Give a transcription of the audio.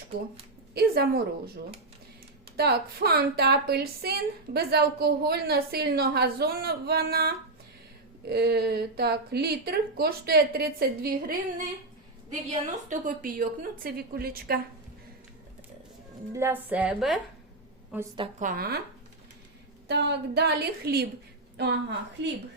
І заморожу. Так, фанта апельсин, безалкогольна, сильно газована. Так, літр коштує 32 гривни 90 копійок. Ну, це Вікулечка для себе. Ось така. Так, далі хліб. Ага, хліб.